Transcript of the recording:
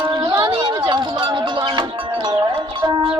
Kulağını yemeyeceğim, kulağını kulağını.